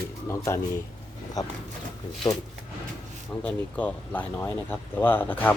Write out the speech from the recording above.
น้องตานีนะครับหนึ่งต้น น้องตานีก็ลายน้อยนะครับ แต่ว่าราคา